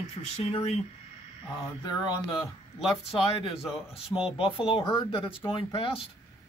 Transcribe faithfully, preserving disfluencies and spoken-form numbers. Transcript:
Through scenery. Uh, there on the left side is a, a small buffalo herd that it's going past.